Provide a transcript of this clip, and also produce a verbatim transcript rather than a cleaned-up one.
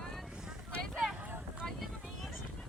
Teyze.